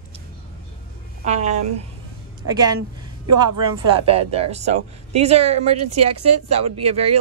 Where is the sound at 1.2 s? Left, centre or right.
Centre.